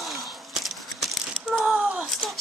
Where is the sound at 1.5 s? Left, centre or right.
Right.